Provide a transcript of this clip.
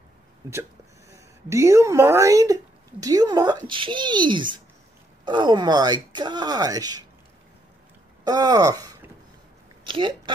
Do you mind? Do you mind? Jeez. Oh my gosh. Ugh. Get